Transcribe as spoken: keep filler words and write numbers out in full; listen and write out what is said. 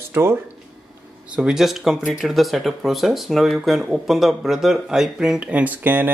Store. So we just completed the setup process. Now you can open the Brother iPrint and Scan.